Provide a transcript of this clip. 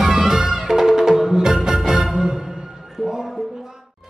(no speech)